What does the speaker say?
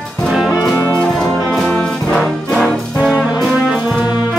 (no speech)